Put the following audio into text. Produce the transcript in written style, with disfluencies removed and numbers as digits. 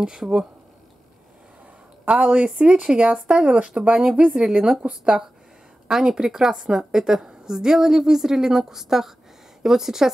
Ничего. Алые свечи я оставила, чтобы они вызрели на кустах. Они прекрасно это сделали, вызрели на кустах. И вот сейчас